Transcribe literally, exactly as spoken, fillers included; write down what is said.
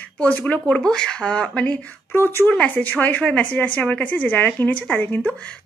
পোস্টগুলো করবো। মানে প্রচুর মেসেজ, শয়ে শয়ে মেসেজ আসছে আমার কাছে যে যারা কিনেছে তাদের কিন্তু।